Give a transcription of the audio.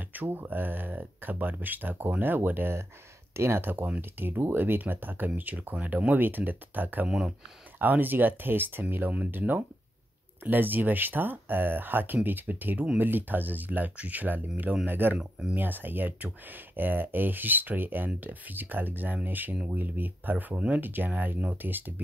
ከባድ በሽታ ከሆነ ወደ ጤና ተቋም እንድትሄዱ፣ ቤት መታከም የሚችል ከሆነ ደግሞ ቤት እንድትታከሙ ነው። አሁን እዚህ ጋር test የሚለው ምንድን ነው? ለዚህ በሽታ ሐኪም ቤት ብትሄዱ ምን ሊታዘዝላችሁ ይችላል የሚለውን ነገር ነው የሚያሳያችሁ። A history and physical examination will be performed. Generally no test.